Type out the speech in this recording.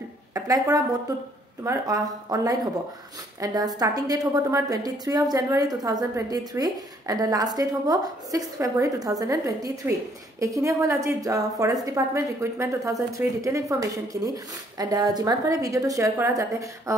Apply কৰা মোডটো তোমাৰ online হ'ব and starting date হ'ব তোমাৰ 23 of January 2023 and last date হ'ব 6 February 2023। এইখিনিয়ে হ'ল আজি Forest Department recruitment 2003 detail ইনফৰ্মেশ্যনখিনি। And যিমান পাৰে ভিডিঅ'টো শ্বেয়াৰ কৰা, যাতে।